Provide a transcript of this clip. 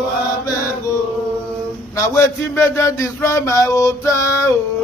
Abeg o. Na wetin make dem destroy my hotel o.